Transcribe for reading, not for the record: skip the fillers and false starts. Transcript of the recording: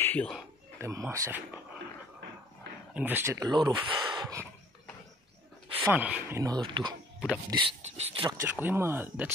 Hill. They must have invested a lot of fund in order to put up this structure. Kohima, that's